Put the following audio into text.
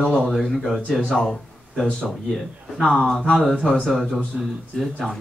Zillow 的那个介绍的首页，那它的特色就是直接讲。